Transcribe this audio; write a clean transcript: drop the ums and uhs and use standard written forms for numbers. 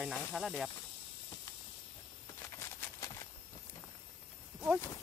Nắng khá là đẹp. Ôi.